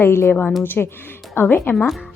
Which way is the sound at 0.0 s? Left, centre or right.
Left.